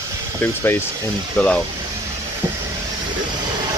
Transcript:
Boot space in below.